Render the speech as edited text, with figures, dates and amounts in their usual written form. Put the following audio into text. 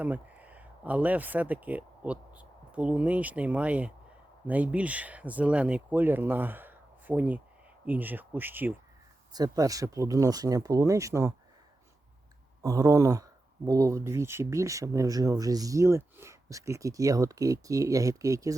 Але все-таки от полуничний має найбільш зелений колір на фоні інших кущів. Це перше плодоношення полуничного. Гроно було вдвічі більше, ми вже його з'їли, оскільки ті ягідки, які